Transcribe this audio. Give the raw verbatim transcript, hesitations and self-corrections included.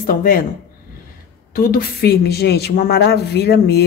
Estão vendo? Tudo firme, gente, uma maravilha mesmo.